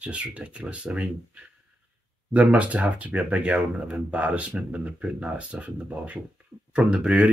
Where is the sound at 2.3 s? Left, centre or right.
Right.